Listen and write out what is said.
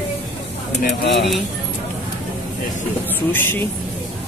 Onigiri, sushi.